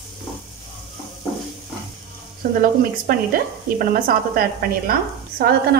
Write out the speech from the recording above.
So இந்த அளவுக்கு mix பண்ணிவிட்டு இப்போ நம்ம சாதத்தை ஆட் பண்ணிடலாம். சாதத்தை நான்